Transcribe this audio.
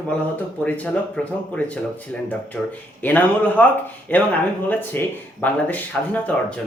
বলা হতো পরিচালক, প্রথম পরিচালক ছিলেন ডক্টর এনামুল হক। এবং আমি বলেছি বাংলাদেশ স্বাধীনতা অর্জন।